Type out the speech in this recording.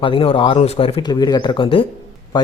பார்த்தீங்கன்னா ஒரு 600 ஸ்கொயர் ஃபீட்டில் வீடு கட்டுறதுக்கு வந்து.